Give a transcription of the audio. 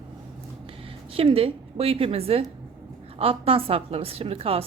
Şimdi bu ipimizi alttan saklarız. Şimdi kalsın.